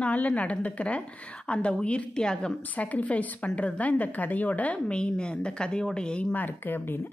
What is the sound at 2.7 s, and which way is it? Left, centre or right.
A woman's voice, left.